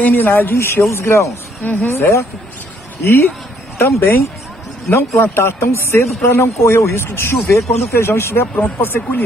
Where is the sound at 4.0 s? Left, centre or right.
Left.